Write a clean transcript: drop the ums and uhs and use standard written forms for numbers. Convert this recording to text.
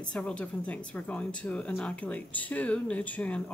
Several different things. We're going to inoculate 2 nutrient